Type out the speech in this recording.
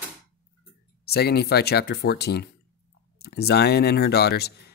2 Nephi chapter 14. Zion and her daughters.